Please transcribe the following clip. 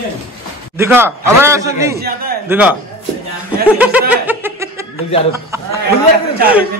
दिखा, अबे ऐसे नहीं दिखा। रुक जा, रुक।